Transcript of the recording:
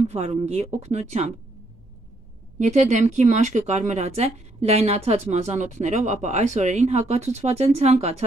Վարունգի օգնությամբ։ Եթե դեմքի մաշկը կարմրած է, լայնացած մազանոթներով, ապա այս օրերին հակացուցված են ցանկացած։